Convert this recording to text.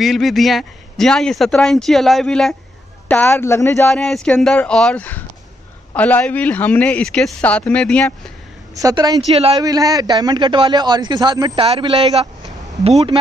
Wheel भी दिए हैं। जी हाँ, ये 17 इंची अलॉय व्हील है, टायर लगने जा रहे हैं इसके अंदर और अलॉय व्हील हमने इसके साथ में दिए हैं। 17 इंची अलॉय व्हील है डायमंड कट वाले और इसके साथ में टायर भी लगेगा। बूट।